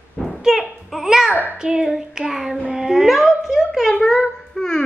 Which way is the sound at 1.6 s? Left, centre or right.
Centre.